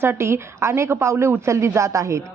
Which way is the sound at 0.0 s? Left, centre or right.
Right.